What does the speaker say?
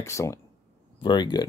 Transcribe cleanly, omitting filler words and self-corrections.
Excellent. Very good.